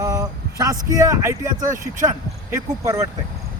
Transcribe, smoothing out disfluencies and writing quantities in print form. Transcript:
शासकीय ITIचं शिक्षण हे खूप परवडतंय.